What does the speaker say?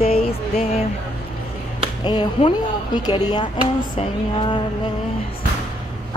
6 de junio y quería enseñarles.